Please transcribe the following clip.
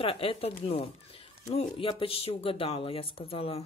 Это дно. Ну, я почти угадала. Я сказала.